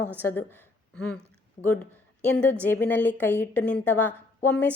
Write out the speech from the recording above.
ಹೊಸದು. ಹ್ಞೂ, ಗುಡ್ ಎಂದು ಜೇಬಿನಲ್ಲಿ ಕೈಯಿಟ್ಟು ನಿಂತವ ಒಮ್ಮೆ.